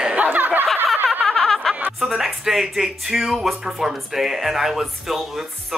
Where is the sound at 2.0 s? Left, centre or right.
Centre.